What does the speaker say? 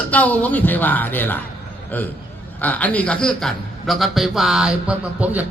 เก่า บ่มีไผว่าเด้ล่ะ อันนี้ก็คือกัน เราก็ไปไหว้ ผมอยาก